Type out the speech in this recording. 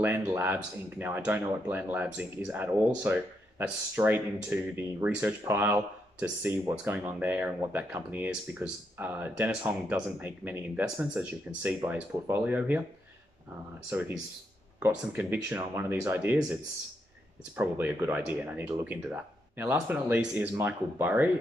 Blend Labs Inc. Now, I don't know what Blend Labs Inc. is at all, so that's straight into the research pile to see what's going on there and what that company is, because Dennis Hong doesn't make many investments, as you can see by his portfolio here. So if he's got some conviction on one of these ideas, it's probably a good idea, and I need to look into that. Now, last but not least is Michael Burry.